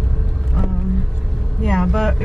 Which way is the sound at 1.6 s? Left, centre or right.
Centre.